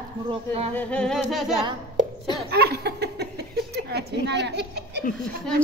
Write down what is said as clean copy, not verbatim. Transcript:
ꯃꯣꯔꯣꯛꯀ꯫